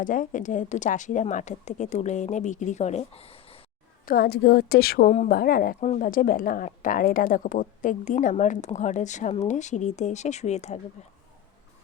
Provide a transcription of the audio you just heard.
যায়, যেহেতু চাষিরা মাঠের থেকে তুলে এনে বিক্রি করে। তো আজকে হচ্ছে সোমবার আর এখন বাজে বেলা 8টা। আর এরা দেখো প্রত্যেক দিন আমার ঘরের সামনে সিঁড়িতে এসে শুয়ে থাকবে।